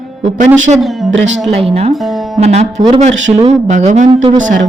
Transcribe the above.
ఉపనిషద్ద్రష్టలైన మన పూర్వ ఋషులు భగవంతుడు.